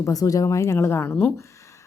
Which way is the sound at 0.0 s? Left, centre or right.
Left.